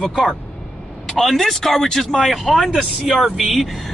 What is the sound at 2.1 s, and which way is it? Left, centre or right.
Speech, centre.